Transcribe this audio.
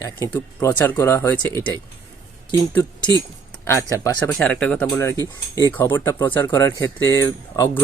কিন্তু প্রচার করা হয়েছে এটাই। কিন্তু ঠিক আচ্ছা, পাশাপাশি আরেকটা কথা বলে রাখি, এই খবরটা প্রচার করার ক্ষেত্রে অগ্র।